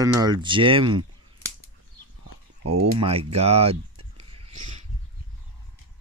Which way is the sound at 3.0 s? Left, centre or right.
Centre.